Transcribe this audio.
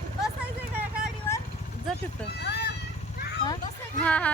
बसायचंय का या गाडीवर? जा तिथं. हा हा.